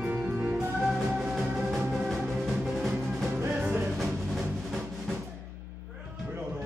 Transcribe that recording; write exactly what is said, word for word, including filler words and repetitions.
That's it. We don't know.